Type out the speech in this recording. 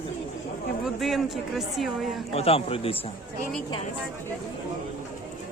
І будинки красиві. Отам пройдися.